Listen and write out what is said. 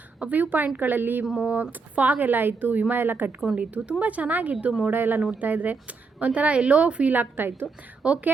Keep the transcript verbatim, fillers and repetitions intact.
View ಪಾಯಿಂಟ್ಗಳಲ್ಲಿ ಮೋ fog ಎಲ್ಲ ಇತ್ತು, ಹಿಮ ಎಲ್ಲ ಕಟ್ಕೊಂಡಿತ್ತು, ತುಂಬ ಚೆನ್ನಾಗಿತ್ತು. ಮೋಡ ಎಲ್ಲ ನೋಡ್ತಾ ಇದ್ದರೆ ಒಂಥರ ಎಲ್ಲೋ ಫೀಲ್ ಆಗ್ತಾಯಿತ್ತು. ಓಕೆ.